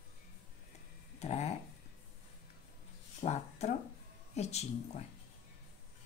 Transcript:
3, 4 e 5.